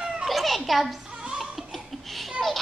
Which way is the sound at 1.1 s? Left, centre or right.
Right.